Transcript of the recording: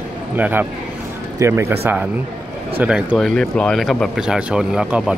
นะครับ เตรียมเอกสารแสดงตัวเรียบร้อยนะครับบัตรประชาชนแล้วก็บัตร